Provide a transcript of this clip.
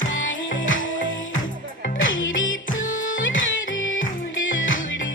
मेरी चूनर उड़ उड़।